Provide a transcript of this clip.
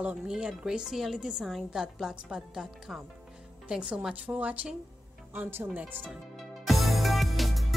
Follow me at gracielidesign.blogspot.com. Thanks so much for watching. Until next time.